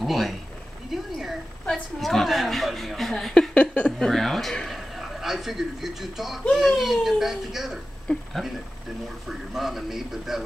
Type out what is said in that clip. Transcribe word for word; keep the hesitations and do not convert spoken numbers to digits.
Boy. What are you doing here? What's He's going. Dad invited me over. We're out. I figured if you two talked, maybe you'd get back together. I mean, it didn't work for your mom and me, but that